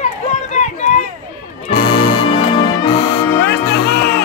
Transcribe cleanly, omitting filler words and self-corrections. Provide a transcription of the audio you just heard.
Quarterback, Nate! Where's the hole?